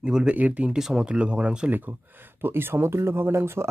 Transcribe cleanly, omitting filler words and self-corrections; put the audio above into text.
দিয়ে বলবে এর তিনটি সমতুল্য ভগ্নাংশ লেখো। তো এই সমতুল্য ভগ্নাংশ।